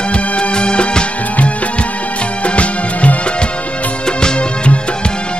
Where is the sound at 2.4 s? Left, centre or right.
Left.